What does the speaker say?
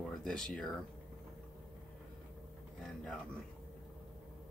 For this year. And